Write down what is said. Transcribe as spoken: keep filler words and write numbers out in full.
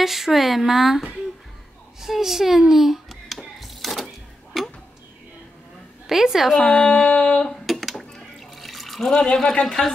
水吗？谢谢你。杯子要放在哪？老大，你要不要看看？